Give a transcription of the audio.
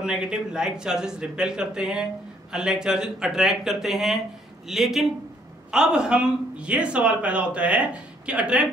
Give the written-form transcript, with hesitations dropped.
Negative like charges repel करते हैं, unlike charges attract करते हैं। लेकिन अब हम ये सवाल पैदा होता है कि अट्रैक्ट।